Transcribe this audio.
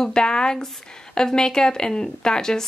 bags of makeup, and that just